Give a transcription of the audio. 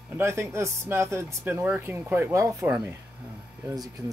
And I think this method's been working quite well for me. As you can